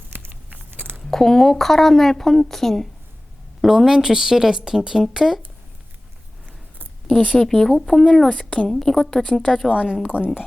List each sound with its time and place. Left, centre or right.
0.1 s a sound: right
1.1 s speech: centre
3.6 s a woman's voice: centre
7.3 s speech: centre
9.7 s a woman's voice: centre